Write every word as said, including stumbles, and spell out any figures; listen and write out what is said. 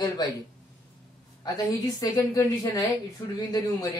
पाहिजे. आता ही जी second condition आहे, it should be in the numerator.